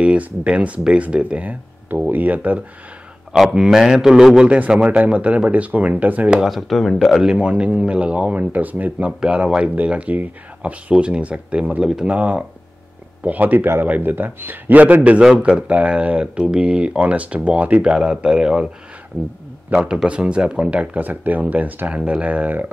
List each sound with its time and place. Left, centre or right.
0.0 s speech: right
3.5 s speech: centre
4.5 s speech: centre
6.3 s speech: centre
7.2 s speech: centre; by 9.1 s right
9.2 s a man's voice: centre
15.3 s speech: centre
17.9 s speech: centre
19.7 s speech: centre